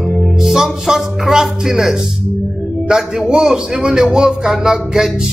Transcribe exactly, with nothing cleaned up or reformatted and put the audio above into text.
Some such craftiness that the wolves, even the wolf cannot get.